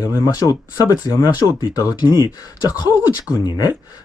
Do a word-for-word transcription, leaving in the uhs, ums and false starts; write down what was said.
やめましょう、差別やめましょうって言った時に、じゃあ川口くんにね、